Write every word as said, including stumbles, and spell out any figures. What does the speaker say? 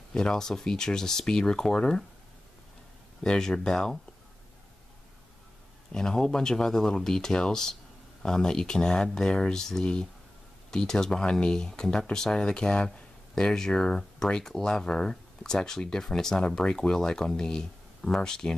It also features a speed recorder. There's your bell, and a whole bunch of other little details um, that you can add. There's the details behind the conductor side of the cab. There's your brake lever. It's actually different. It's not a brake wheel like on the Maersk unit.